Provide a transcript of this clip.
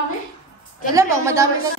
Alam bang madami na.